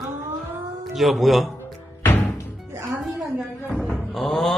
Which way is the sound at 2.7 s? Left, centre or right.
Right.